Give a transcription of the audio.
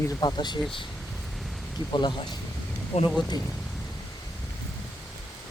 বাতাসের কি বলা হয় অনুভূতি।